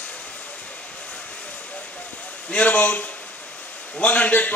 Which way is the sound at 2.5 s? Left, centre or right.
Left.